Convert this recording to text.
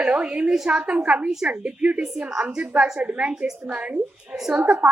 8% commission deputy CM Amjad Basha demand చేస్తున్నారని సొంత.